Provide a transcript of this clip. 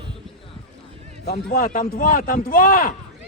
Там два, там два, там два!